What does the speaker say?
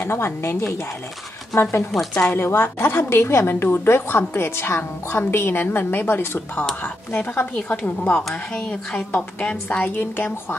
น้ำหวานเน้นใหญ่ๆเลย มันเป็นหัวใจเลยว่า ถ้าทำดีผู้ใหญ่มันดูด้วยความเกลียดชัง ความดีนั้นมันไม่บริสุทธิ์พอค่ะ ในพระคัมภีร์เขาถึงบอกนะให้ใครตบแก้มซ้ายยื่นแก้มขวา